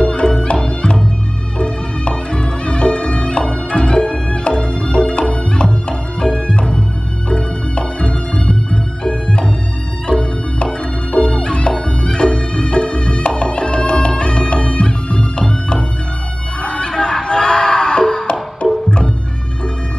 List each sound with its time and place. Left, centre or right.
0.0 s music: left